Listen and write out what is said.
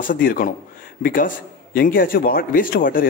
வசதி இருக்கணும். Because எங்கேயாச்சும் வேஸ்ட் வாட்டர்.